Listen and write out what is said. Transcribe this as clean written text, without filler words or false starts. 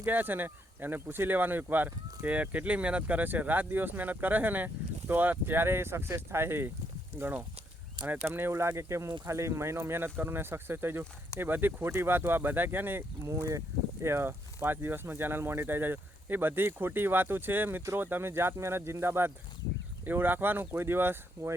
ગયા છે ને, એમને પૂછી લેવાનું એકવાર કે કેટલી મહેનત કરે છે. રાત દિવસ મહેનત કરે છે ને, તો ત્યારે એ સક્સેસ થાય છે ગણો. અને તમને એવું લાગે કે હું ખાલી મહિનો મહેનત કરું ને સક્સેસ થઈ જાઉં, એ બધી ખોટી વાતો. આ બધા કહે ને હું એ 5 દિવસમાં ચેનલ મોનિટાઈઝ જાય, એ બધી ખોટી વાતો છે મિત્રો. તમે જાત મહેનત જિંદાબાદ એવું રાખવાનું. કોઈ દિવસ કોઈ.